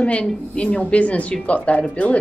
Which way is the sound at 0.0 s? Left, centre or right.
Centre.